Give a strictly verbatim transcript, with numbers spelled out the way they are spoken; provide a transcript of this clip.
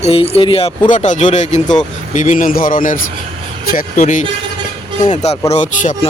এই এরিয়া পুরাটা জুড়ে কিন্তু বিভিন্ন ধরনের ফ্যাক্টরি, হ্যাঁ, তারপরে হচ্ছে আপনার।